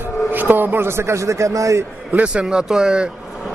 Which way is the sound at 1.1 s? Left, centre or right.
Right.